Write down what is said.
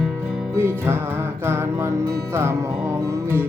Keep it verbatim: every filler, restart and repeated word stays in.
วิชาการมันสมองมี